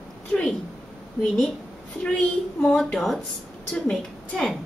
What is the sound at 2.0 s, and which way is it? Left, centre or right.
A woman's voice, centre.